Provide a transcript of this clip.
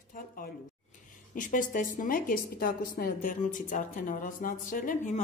Գդալ ալյուր։ Ինչպես տեսնում եք, ես սպիտակուցները դեղնուցից արդեն առանձնացրել եմ։ Հիմա